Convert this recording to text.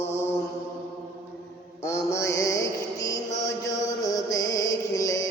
আমায় একটি নজর দেখলে।